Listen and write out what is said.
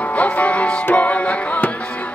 Dosta düşmana karşı.